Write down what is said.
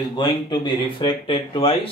Is going to be refracted twice.